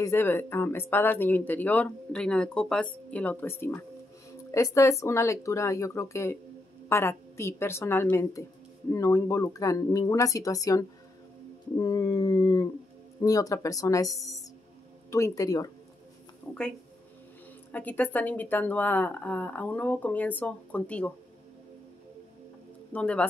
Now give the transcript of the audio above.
De espadas, niño interior, reina de copas y el autoestima. Esta es una lectura, yo creo que para ti personalmente. No involucra ninguna situación ni otra persona, es tu interior. ¿Ok? Aquí te están invitando a un nuevo comienzo contigo, donde vas